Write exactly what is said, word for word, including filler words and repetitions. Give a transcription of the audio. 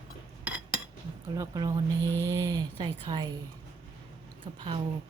มักกะโรนีใส่ไข่ กะเพรา